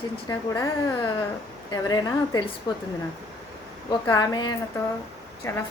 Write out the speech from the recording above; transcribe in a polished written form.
కూడా ఎవరైనా తెలిసిపోతుంది నాకు. ఒక ఆమె నాతో చాలా.